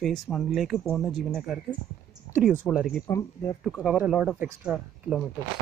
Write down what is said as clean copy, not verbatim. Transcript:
Face 1-ലേക്ക് പോകുന്ന ജീവനക്കാർക്ക് ഒത്തിരി യൂസ്ഫുൾ ആയിരിക്കും. ഇപ്പം they have to cover a lot of extra kilometers.